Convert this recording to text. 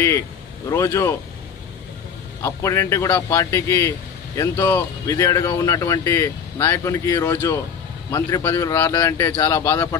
రోజు అప్పటి నుండి కూడా పార్టీకి ఎంతో విధేయుడుగా ఉన్నటువంటి నాయకునికి రోజు మంత్రి పదవులు రాలేదంటే చాలా బాధపడుతుంది.